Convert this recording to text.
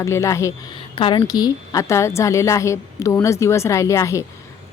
लागलेला आहे, कारण की आता झालेला आहे, 2च दिवस राहिले आहे.